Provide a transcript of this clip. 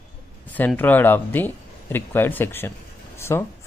centroid of the required section. So